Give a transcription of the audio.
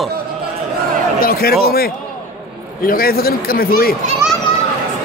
Te los quiero comer. Y yo que eso que nunca me subí.